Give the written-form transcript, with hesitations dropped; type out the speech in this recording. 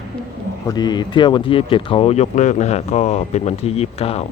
พอดีเที่ยววันที่ 27 เขายกเลิกนะฮะ ก็เป็นวันที่ 29